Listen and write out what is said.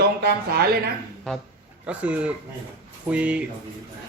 ตรงตามสายเลยนะ ครับ ก็คือ คุย